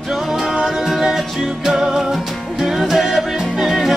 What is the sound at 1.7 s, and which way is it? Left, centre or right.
Music, centre.